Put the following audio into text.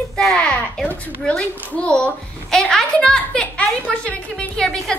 Look at that. It looks really cool. And I cannot fit any more shaving cream in here because